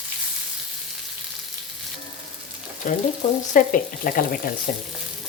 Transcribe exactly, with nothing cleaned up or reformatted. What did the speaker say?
చూడండి, కొంతసేపే అట్లా కలబెట్టాల్సింది.